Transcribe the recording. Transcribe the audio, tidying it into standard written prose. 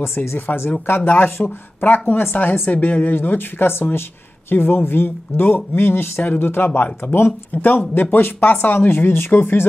Vocês e fazer o cadastro para começar a receber ali as notificações que vão vir do Ministério do Trabalho, tá bom? Então, depois passa lá nos vídeos que eu fiz.